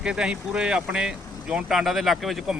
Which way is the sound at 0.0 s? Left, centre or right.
Centre.